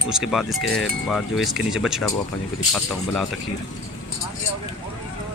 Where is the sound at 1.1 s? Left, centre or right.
Centre.